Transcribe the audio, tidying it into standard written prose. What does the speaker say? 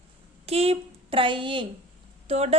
Keep trying. தொடர்.